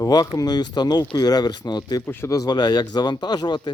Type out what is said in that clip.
Вакуумною установкою реверсного типу, що дозволяє як завантажувати,